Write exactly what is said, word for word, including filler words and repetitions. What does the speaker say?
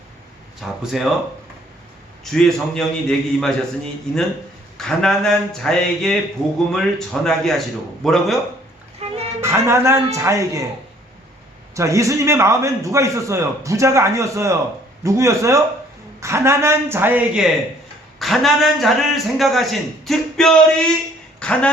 자, 보세요. 주의 성령이 내게 임하셨으니 이는 가난한 자에게 복음을 전하게 하시려고. 뭐라고요? 가난한 자에게. 자, 예수님의 마음엔 누가 있었어요? 부자가 아니었어요. 누구였어요? 가난한 자에게. 가난한 자를 생각하신, 특별히 가난.